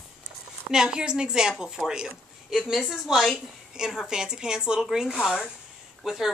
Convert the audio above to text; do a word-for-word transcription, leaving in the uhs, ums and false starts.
Now here's an example for you. If Missus White, in her fancy pants little green car, with her